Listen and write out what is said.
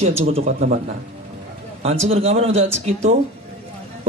An·chingko jokatna man·a. An·ching ring·ama ring·ja A·chik gito?